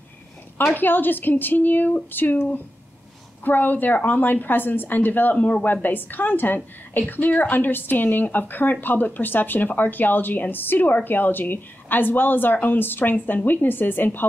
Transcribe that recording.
Archaeologists continue to grow their online presence and develop more web-based content. A clear understanding of current public perception of archaeology and pseudoarchaeology, as well as our own strengths and weaknesses in